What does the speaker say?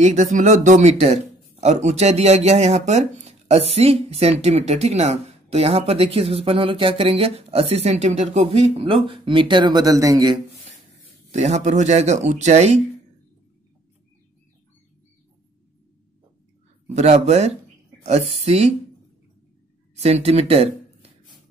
1.2 metre और ऊंचाई दिया गया है यहाँ पर 80 सेंटीमीटर, ठीक ना। तो यहाँ पर देखिए सबसे पहले हम लोग क्या करेंगे, 80 सेंटीमीटर को भी हम लोग मीटर में बदल देंगे। तो यहाँ पर हो जाएगा ऊंचाई बराबर 80 सेंटीमीटर।